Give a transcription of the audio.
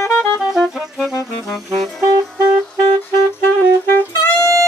(no speech)